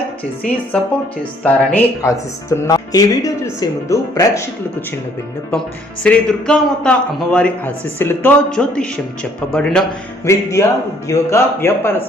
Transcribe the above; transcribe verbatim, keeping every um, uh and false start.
చేసి సపోర్ట్ చేస్తారని ఆశిస్తున్నా. ఈ వీడియో చూసే ముందు ప్రేక్షకులకు చిన్న విన్నపం. శ్రీ దుర్గామాత అమ్మవారి ఆశీస్సులతో జ్యోతిష్యం చెప్పబడిన విద్య, ఉద్యోగ, వ్యాపార.